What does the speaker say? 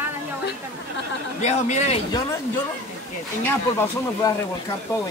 Viejo, mire, yo no, en esa polvazón me voy a revolcar todo.